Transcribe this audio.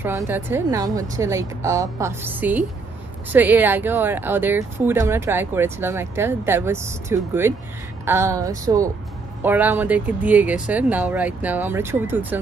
Restaurant আছে, নাম হচ্ছে লাইক পাফসি। সো এর আগে ওদের ফুড আমরা ট্রাই করেছিলাম একটা, that was too good. So ওরা আমাদেরকে দিয়ে গেছে। নাও রাইট now আমরা ছবি তুলছিলাম।